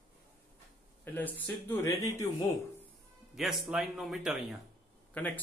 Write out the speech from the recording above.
એટલે સીધું ready to move gas લાઇનનો મીટર અહીંયા કનેક્શન.